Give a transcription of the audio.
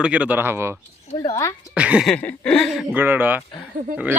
কে ধরা হবো? গুড়াড়।